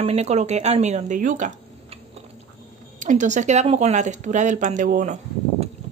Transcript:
También le coloqué almidón de yuca. Entonces queda como con la textura del pan de bono.